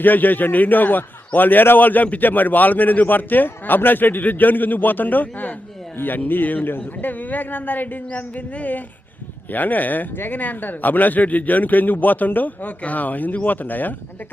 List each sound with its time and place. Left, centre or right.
0.0 s a man's voice: left